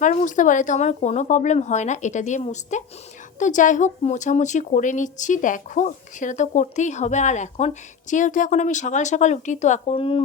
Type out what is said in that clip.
মুছতে পারে, তো আমার কোনো প্রবলেম হয় না এটা দিয়ে মুছতে। তো যাই হোক, মোছামুছি করে নিচ্ছি, দেখো সেটা তো করতেই হবে। আর এখন যেহেতু এখন আমি সকাল সকাল উঠি, তো এখন।